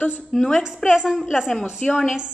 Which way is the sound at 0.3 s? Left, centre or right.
Centre.